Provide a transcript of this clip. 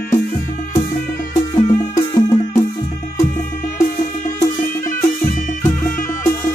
(no speech)